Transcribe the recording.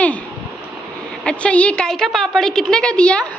अच्छा ये काय का पापड़ है, कितने का दिया?